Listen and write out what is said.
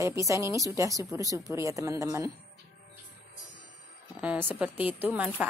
Pisang ini sudah subur-subur ya teman-teman. Seperti itu manfaat.